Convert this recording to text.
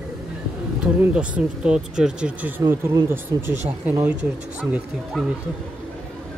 Түргэн тусламж дуудаж ярьж ирж нөгөө түргэн тусламжийн шархыг оёж ярьж гисэн гэл тэгдэг юм билээ.